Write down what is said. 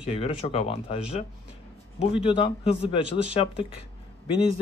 Göre çok avantajlı. Bu videodan hızlı bir açılış yaptık. Beni